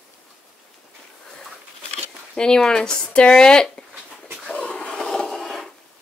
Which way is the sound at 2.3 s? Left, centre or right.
Centre.